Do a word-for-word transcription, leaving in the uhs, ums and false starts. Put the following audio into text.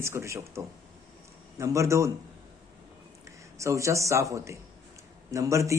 करू शकतो. नंबर दोन, शौचास साफ होते. नंबर तीन.